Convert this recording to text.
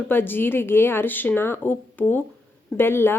ಸ್ವಲ್ಪ ಜೀರಿಗೆ, ಅರಿಶಿಣ, ಉಪ್ಪು, ಬೆಲ್ಲ.